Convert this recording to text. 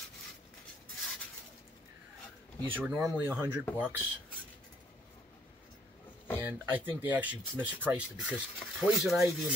These were normally $100, and I think they actually mispriced it because Poison Ivy and